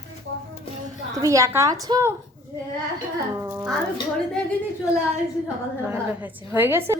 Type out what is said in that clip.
তুমি একা আছো? আমি ঘড়ি দেখিনি, চলে আসছি সকাল। ভালো হয়েছে, হয়ে গেছে।